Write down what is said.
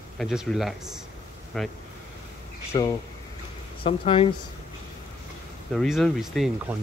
And just relax, right? So sometimes the reason we stay in